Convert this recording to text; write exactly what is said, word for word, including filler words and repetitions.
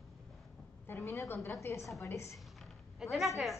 Termina el contrato y desaparece. El tema es que